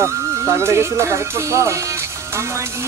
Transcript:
প্রাইভেটে গেছিল, প্রাইভেট পড়ছো?